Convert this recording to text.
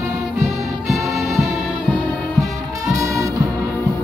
(no speech)